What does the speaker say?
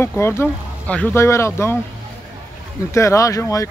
Concordam? Ajuda aí o Heraldão. Interajam aí.